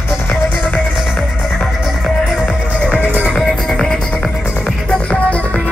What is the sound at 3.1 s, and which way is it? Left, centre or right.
Music, right.